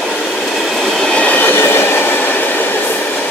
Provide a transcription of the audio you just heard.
(no speech)